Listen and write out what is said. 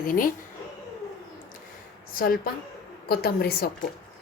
ಇದ್ದೀನಿ. ಸ್ವಲ್ಪ ಕೊತ್ತಂಬರಿ ಸೊಪ್ಪು.